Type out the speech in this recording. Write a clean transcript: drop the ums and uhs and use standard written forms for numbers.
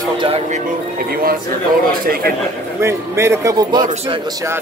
Photography booth. If you want your photos taken, Made a couple bucks. Motorcycle shots.